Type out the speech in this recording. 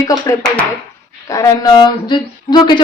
कपडे पडले कारण जे झोक्याच्या.